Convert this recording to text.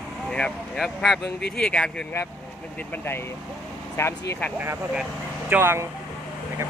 นี่ครับเดี๋ยวภาพเบิ่งวิธีการขึ้นครับ มันเป็นบันได3-4ขั้นนะครับเพื่อกันจอง นะครับ